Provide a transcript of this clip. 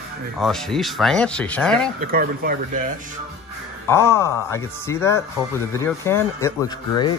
Oh, she's fancy, Shiny. The carbon fiber dash. Ah, I can see that. Hopefully the video can. It looks great.